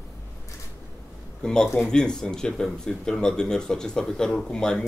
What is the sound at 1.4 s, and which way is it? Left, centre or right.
Speech, centre.